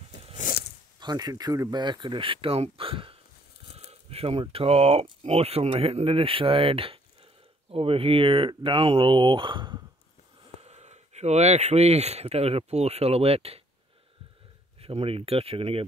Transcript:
Punching through the back of the stump. Some are tall. Most of them are hitting to the side. Over here, down low. So actually, if that was a full silhouette, some of these guts are going to get